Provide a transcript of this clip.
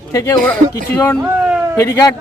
থেকে কিছুজন ফেরিঘাট।